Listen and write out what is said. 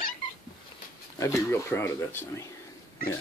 I'd be real proud of that, Sonny. Yeah.